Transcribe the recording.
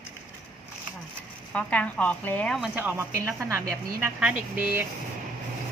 พอกางออกแล้วมันจะออกมาเป็นลักษณะแบบนี้นะคะเด็กๆ